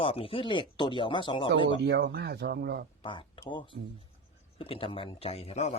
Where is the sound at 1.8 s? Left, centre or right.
Right.